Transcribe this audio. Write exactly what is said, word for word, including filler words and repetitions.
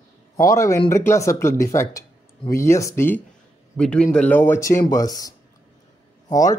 or a ventricular septal defect, V S D, between the lower chambers. All